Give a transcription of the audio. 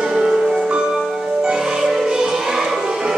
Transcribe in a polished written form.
Baby, me and you.